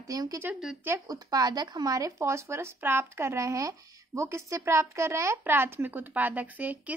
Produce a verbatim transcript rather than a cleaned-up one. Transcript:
हूँ कि जो द्वितीयक उत्पादक हमारे फास्फोरस प्राप्त कर रहे हैं वो किससे प्राप्त कर रहे हैं, प्राथमिक उत्पादक से। किस।